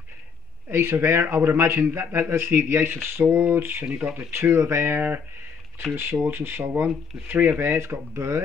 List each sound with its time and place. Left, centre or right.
0.7 s speech: right
3.8 s speech: right
4.3 s speech: right
5.9 s speech: right